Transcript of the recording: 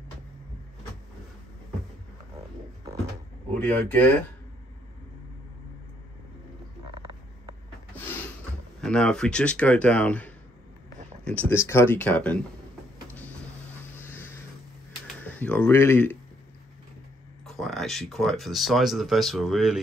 Audio gear. And now if we just go down into this cuddy cabin, you've got a really quite, actually quite for the size of the vessel, a really